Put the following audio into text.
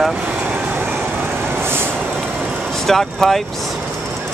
Stock pipes.